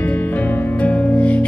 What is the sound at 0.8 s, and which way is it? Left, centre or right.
Music, left.